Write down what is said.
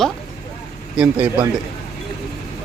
ఇంత ఇబ్బంది.